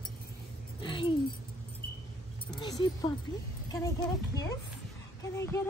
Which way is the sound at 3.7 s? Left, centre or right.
Centre.